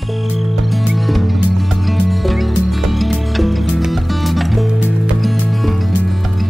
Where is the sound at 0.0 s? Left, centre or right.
Centre.